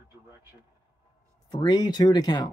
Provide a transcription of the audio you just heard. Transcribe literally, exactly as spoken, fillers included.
three two to count.